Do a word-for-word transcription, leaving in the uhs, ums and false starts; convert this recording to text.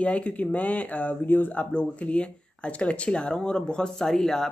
है, क्योंकि मैं वीडियोस आप लोगों के लिए आजकल अच्छी ला रहा हूँ और बहुत सारी ला।